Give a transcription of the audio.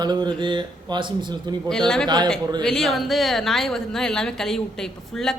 கழுவுறது, வாஷிங் மிஷினில் துணி போட்டு காய எல்லாமே போட்டேன். போடுறது. வெளியே வந்து நாயை வச்சிருந்தா எல்லாமே கழுவி விட்டேன். இப்போ ஃபுல்லாக.